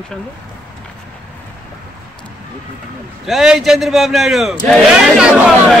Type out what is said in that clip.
Jai Chandrababu Naidu.